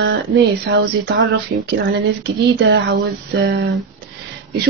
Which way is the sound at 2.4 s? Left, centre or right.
Right.